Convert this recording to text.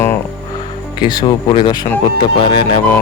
কিছু পরিদর্শন করতে পারেন এবং।